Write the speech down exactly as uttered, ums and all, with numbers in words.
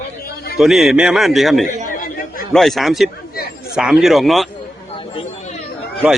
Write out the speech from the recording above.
ตัวนี้แม่ม่านดีครับนี่ ร้อยสามสิบสามยี่ดอกเนาะ